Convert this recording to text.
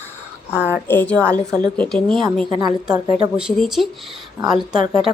আর এই যে আলু ফালু কেটে নিয়ে আমি এখানে আলুর তরকারিটা বসিয়ে দিয়েছি। আলুর তরকারিটা।